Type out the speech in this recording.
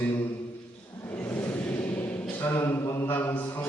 저는 본당.